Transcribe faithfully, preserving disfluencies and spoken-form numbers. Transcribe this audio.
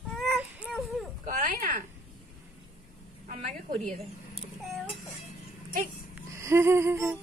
করাই না, আমাকে করিয়ে দেয়।